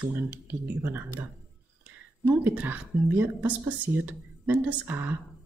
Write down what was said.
Liegen übereinander. Nun betrachten wir, was passiert, wenn das A